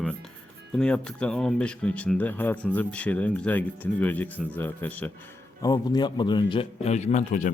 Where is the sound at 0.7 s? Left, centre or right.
Centre.